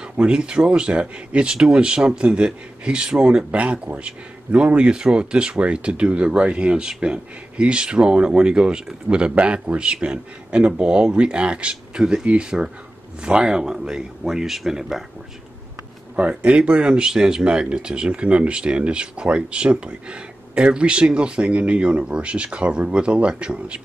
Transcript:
When he throws that, it's doing something that he's throwing it backwards. Normally you throw it this way to do the right-hand spin. He's throwing it when he goes with a backward spin, and the ball reacts to the ether violently when you spin it backwards. All right, anybody who understands magnetism can understand this quite simply. Every single thing in the universe is covered with electrons.